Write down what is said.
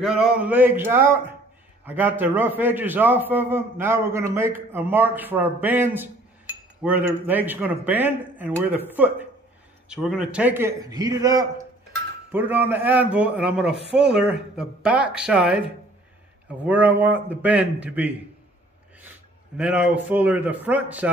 Got all the legs out. I got the rough edges off of them. Now we're going to make our marks for our bends, where the leg's going to bend and where the foot. So we're going to take it and heat it up, put it on the anvil, and I'm going to fuller the back side of where I want the bend to be. And then I will fuller the front side.